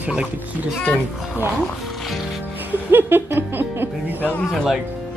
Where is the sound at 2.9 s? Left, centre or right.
Right.